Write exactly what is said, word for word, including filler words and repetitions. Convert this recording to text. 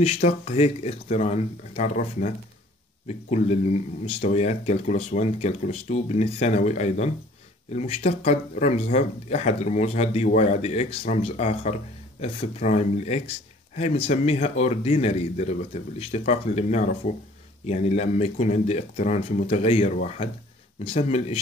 نشتق هيك اقتران، تعرفنا بكل المستويات، calculus واحد، calculus اثنين، من الثانوي أيضا. المشتقة رمزها، أحد رموزها dy على dx، رمز آخر f prime ال x. هاي بنسميها ordinary derivative، الاشتقاق اللي بنعرفه، يعني لما يكون عندي اقتران في متغير واحد بنسمي.